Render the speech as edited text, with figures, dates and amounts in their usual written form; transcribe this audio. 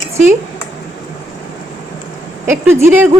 একটু জিরের গুঁড়ো।